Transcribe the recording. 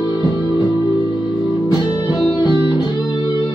(no speech)